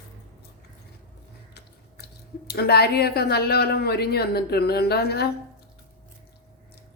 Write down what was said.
അരിയൊക്കെ നല്ലപോലെ മൊരിഞ്ഞ് വന്നിട്ടുണ്ട് കണ്ടോ. ഞാൻ.